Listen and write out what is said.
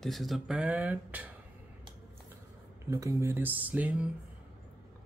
This is the pad, looking very slim.